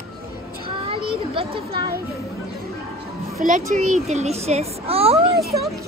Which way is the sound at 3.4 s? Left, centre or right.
Right.